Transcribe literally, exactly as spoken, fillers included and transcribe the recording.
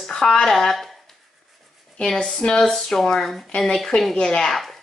Caught up in a snowstorm and they couldn't get out.